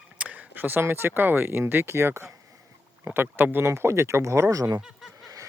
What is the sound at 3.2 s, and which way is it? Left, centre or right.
Speech, right.